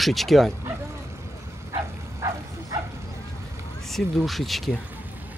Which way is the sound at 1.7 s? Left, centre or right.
Right.